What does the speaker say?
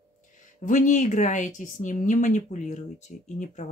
Вы не играете с ним, не манипулируете и не провоцируете.